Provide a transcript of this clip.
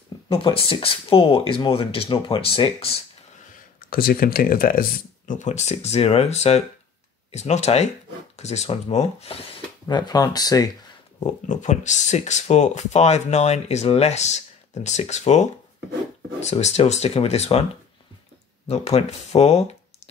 0.64 is more than just 0.6, because you can think of that as 0.60. So it's not A, because this one's more. What about plant C? Well, 0.6459 is less than 64. So we're still sticking with this one. 0.4.